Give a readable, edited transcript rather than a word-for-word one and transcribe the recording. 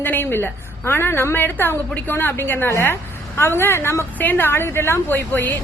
சிந்தனையும் இல்ல. ஆனா நம்ம இடத்த அவங்க பிடிக்கணும் அப்படிங்கறனால அவங்க நமக்கு சேர்ந்த ஆளுகிட்ட எல்லாம் போய் போய்.